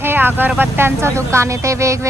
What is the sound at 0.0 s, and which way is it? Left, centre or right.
Speech, centre.